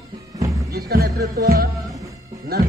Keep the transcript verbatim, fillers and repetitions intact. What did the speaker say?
जिसका नेतृत्व।